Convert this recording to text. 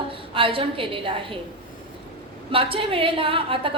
आयोजन केलेलं आहे. मागच्या वेळेला आता.